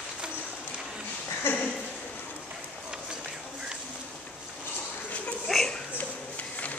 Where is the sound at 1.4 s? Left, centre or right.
Left.